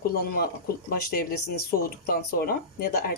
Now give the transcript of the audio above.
Kullanıma başlayabilirsiniz soğuduktan sonra ya da.